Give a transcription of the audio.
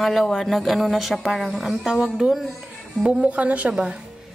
Pangalawa, nag-ano na siya parang, ang tawag dun? Bumuka na siya ba?